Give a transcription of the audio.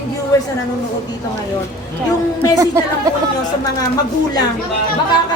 Viewers na nanonood dito ngayon, yung message na lang po ninyo sa mga magulang, baka.